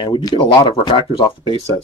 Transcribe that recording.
And we do get a lot of refractors off the base set.